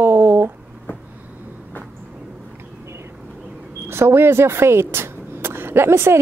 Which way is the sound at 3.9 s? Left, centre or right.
Right.